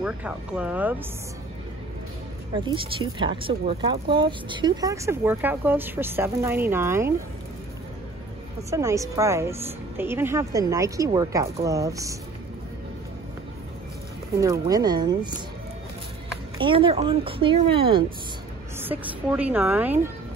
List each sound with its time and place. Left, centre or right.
0.0 s speech: centre
2.5 s speech: centre
8.6 s speech: centre
14.4 s speech: centre
16.5 s speech: centre
18.8 s speech: centre